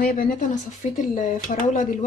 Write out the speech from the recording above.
يا بنات أنا صفيت الفراوله دلوقتي.